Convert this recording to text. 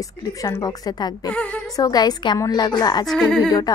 Description বক্সে থাকবে। So guys, কেমন লাগলো আজকের ভিডিওটা?